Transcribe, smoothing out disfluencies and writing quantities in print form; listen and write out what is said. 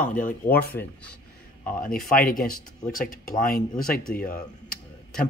They're like orphans, and they fight against. It looks like the blind. It looks like the.